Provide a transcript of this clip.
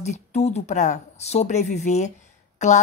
De tudo para sobreviver. Claro.